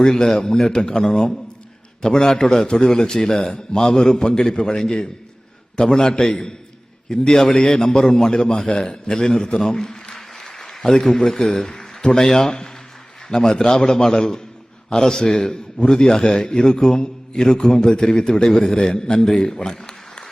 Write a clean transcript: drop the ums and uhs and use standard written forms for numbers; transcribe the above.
தொழிலில் முன்னேற்றம் காணணும். தமிழ்நாட்டோட தொழில் வளர்ச்சியில் மாபெரும் பங்களிப்பு வழங்கி தமிழ்நாட்டை இந்தியாவிலேயே நம்பர் 1 மாநிலமாக நிலைநிறுத்தணும். அதுக்கு உங்களுக்கு துணையாக நம்ம திராவிட மாடல் அரசு உறுதியாக இருக்கும் இருக்கும் என்பதை தெரிவித்து விடைபெறுகிறேன். நன்றி, வணக்கம்.